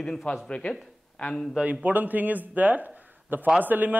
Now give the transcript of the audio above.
Within first bracket, and the important thing is that the first element.